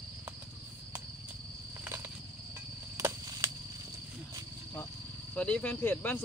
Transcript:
สวัสดีแฟนเพจบ้าน